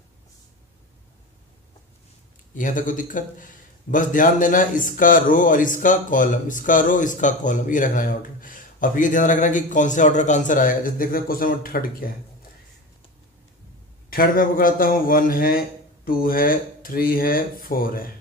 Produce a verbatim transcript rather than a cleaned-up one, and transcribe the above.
यहाँ तक कोई दिक्कत? बस ध्यान देना इसका रो और इसका कॉलम, इसका रो इसका कॉलम, ये रखना है ऑर्डर। अब ये ध्यान रखना कि कौन से ऑर्डर का आंसर आएगा। जैसे देखते हैं question number third क्या है। थर्ड में आपको कराता हूँ, वन है, टू है, थ्री है, फोर है।